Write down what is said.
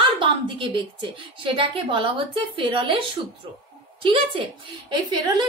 বাম দিকে বেঁকছে, সেটাকে বলা হচ্ছে ফেরলের সূত্র। ঠিক আছে, এই ফেরলের